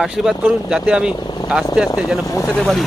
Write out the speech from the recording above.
আশীর্বাদ করুন যাতে আমি আস্তে আস্তে যেন পৌঁছাতে পারি।